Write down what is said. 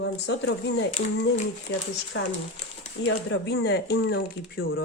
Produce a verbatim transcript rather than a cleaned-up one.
Z odrobinę innymi kwiatuszkami i odrobinę inną gipiurą.